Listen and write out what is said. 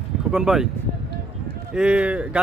খোকন ভাই, এ।